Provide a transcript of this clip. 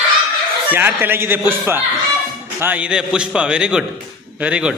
ಯಾರ ತಲೆಗಿದೆ ಪುಷ್ಪ? ಹಾಂ, ಇದೆ ಪುಷ್ಪ. Very good, very good.